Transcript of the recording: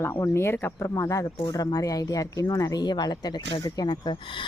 1 இயருக்கு அப்புறமா தான் அதை போடுற மாதிரி ஐடியா இருக்குது. இன்னும் நிறைய வளர்த்தெடுக்கிறதுக்கு எனக்கு.